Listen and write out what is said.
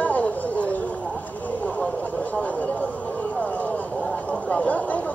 En el.